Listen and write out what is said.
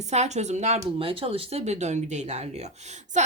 Çözümler bulmaya çalıştığı bir döngüde ilerliyor.